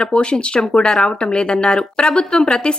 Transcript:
పోషించడం కూడా రావటం లేదన్నారు. ప్రభుత్వం ప్రతి